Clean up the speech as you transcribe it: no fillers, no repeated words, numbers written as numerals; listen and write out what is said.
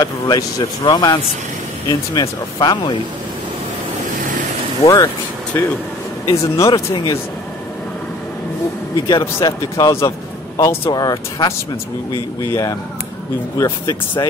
Of relationships, romance, intimate or family, work too, is another thing. Is we get upset because of also our attachments. We're fixated.